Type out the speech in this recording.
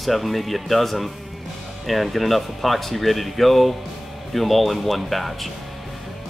7, maybe a dozen, and get enough epoxy ready to go, do them all in one batch.